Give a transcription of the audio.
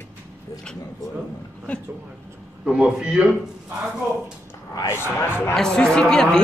Nummer 4. Jeg synes, I bliver ved.